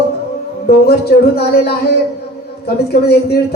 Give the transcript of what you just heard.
डोंगर चढून आलेला आहे, कमीत कमी 1-1.5.